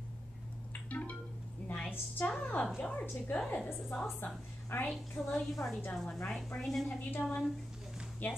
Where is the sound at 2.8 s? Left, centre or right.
Centre.